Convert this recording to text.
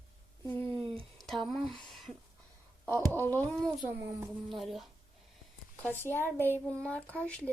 Tamam. Alalım o zaman bunları. Kasiyer bey, bunlar kaç lira?